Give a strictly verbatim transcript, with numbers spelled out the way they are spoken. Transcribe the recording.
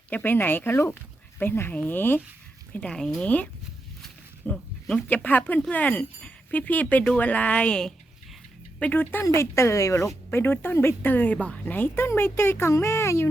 จะไปไหนคะลูก ไปไหน ไปไหน หนูหนูจะพาเพื่อนๆ พี่ๆ ไปดูอะไร ไปดูต้นใบเตยบ่ลูก ไปดูต้นใบเตยบ่ไหนต้นใบเตยของแม่อยู่